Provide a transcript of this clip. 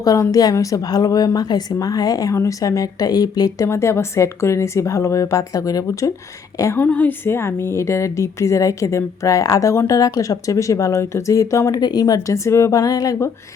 কারণ দিয়ে আমি হচ্ছে ভালোভাবে মাখাইছি, মাখায় এখন হচ্ছে আমি একটা এই প্লেটটার মধ্যে আবার সেট করে নিছি ভালোভাবে পাতলা করে, বুঝছেন। এখন হয়েছে আমি এটা ডিপ ফ্রিজে রেখে দেন, প্রায় আধা ঘন্টা রাখলে সবচেয়ে বেশি ভালো হইতো, যেহেতু আমার এটা ইমার্জেন্সিভাবে বানানো লাগবে।